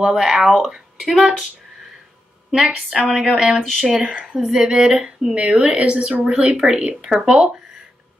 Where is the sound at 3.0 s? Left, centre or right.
Centre.